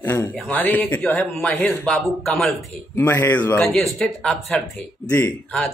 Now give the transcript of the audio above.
हमारे एक जो है महेश बाबू कमल थे, महेश बाबू गजेस्टेड अफसर थे जी। हाँ।